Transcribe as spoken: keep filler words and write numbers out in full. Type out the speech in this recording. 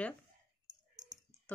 ତ।